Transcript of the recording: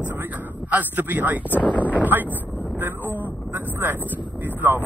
has to be hate. Hate, then all that's left is love.